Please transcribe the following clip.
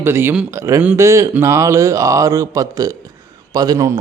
2, 4, 6, 10, 11.